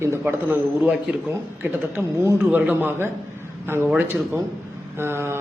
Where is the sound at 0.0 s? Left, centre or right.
Right.